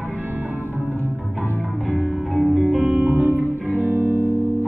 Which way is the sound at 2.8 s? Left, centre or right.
Right.